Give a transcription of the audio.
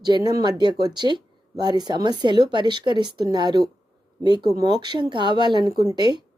జనం మధ్యకొచ్చి వారి సమస్యలు పరిష్కరిస్తున్నారు. మీకు మోక్షం కావాలనుకుంటే